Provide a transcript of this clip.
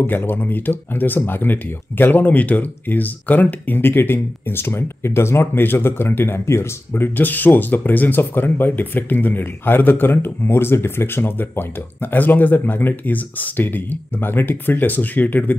Galvanometer and there's a magnet here. Galvanometer is current indicating instrument. It does not measure the current in amperes, but it just shows the presence of current by deflecting the needle. Higher the current, more is the deflection of that pointer. Now, as long as that magnet is steady, the magnetic field associated with